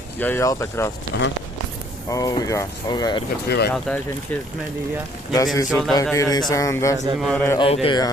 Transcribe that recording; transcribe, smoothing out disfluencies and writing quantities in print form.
Ja, Jalta Kraft. Aha. Oh ja, oh ja, Richard, śpiewaj. Jalta Ženčes Media. Das ist super Sun, das ist More Okean.